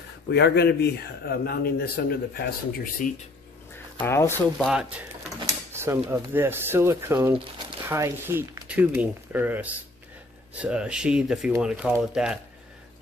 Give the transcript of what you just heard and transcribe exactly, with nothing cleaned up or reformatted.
We are gonna be uh, mounting this under the passenger seat. I also bought some of this silicone high heat tubing, or a uh, sheath if you want to call it that.